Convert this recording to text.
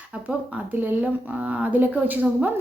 അപ്പം അതിലൊക്കെ വെച്ച് നോക്കുമ്പോൾ.